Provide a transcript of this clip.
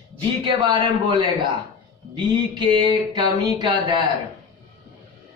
B के बारे में बोलेगा, बी के कमी का दर।